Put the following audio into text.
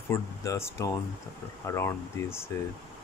Put the stone around this.